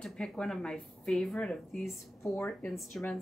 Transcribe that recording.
To pick one of my favorite of these four instruments.